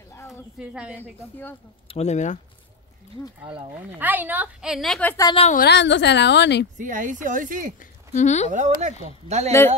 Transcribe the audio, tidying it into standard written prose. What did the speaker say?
Sí, sabe bien rico. ¿Dónde, mira? A la One. Ay, no, el Neco está enamorándose a la One. Sí, ahí sí, hoy sí. Habla, Neco. Dale.